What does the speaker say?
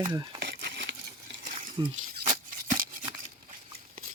ค่ะ